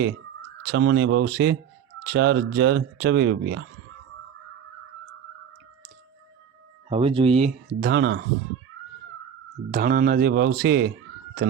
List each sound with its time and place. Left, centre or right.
0.6 s speech: right
6.9 s speech: centre
9.7 s speech: right